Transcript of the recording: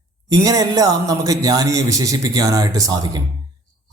ഇങ്ങനെയെല്ലാം നമുക്ക് ജ്ഞാനിയെ വിശേഷിപ്പിക്കാനായിട്ട് സാധിക്കും.